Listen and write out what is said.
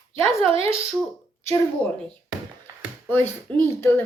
Я залишу червоний. Ось мій телефон.